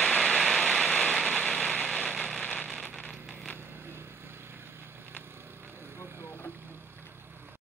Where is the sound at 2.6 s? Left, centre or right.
Centre.